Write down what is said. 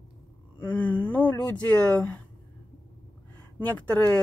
Ну, люди, некоторые